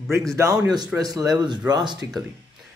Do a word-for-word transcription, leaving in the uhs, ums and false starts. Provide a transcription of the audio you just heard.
Brings down your stress levels drastically.